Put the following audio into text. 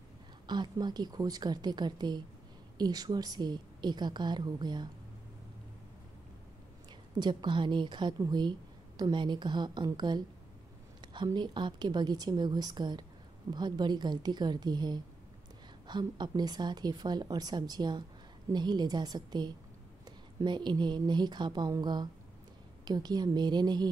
आत्मा की खोज करते करते ईश्वर से एकाकार हो गया। जब कहानी खत्म हुई तो मैंने कहा, अंकल, हमने आपके बगीचे में घुसकर बहुत बड़ी गलती कर दी है। हम अपने साथ ही फल और सब्जियां नहीं ले जा सकते। मैं इन्हें नहीं खा पाऊँगा क्योंकि यह मेरे नहीं।